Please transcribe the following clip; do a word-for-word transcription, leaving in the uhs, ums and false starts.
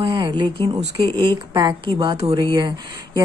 है, लेकिन उसके एक पैक की बात हो रही है।